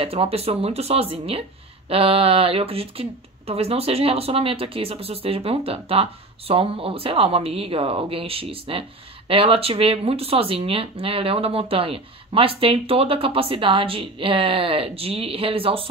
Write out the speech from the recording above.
Uma pessoa muito sozinha. Eu acredito que talvez não seja relacionamento aqui, se a pessoa esteja perguntando, tá? Só, sei lá, uma amiga, alguém X, né? Ela te vê muito sozinha, né? Leão da Montanha, mas tem toda a capacidade de realizar os